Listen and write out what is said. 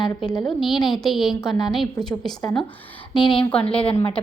పిల్లలు. నేనైతే ఏం కొన్నానో ఇప్పుడు చూపిస్తాను. నేనేం కొనలేదనమాట.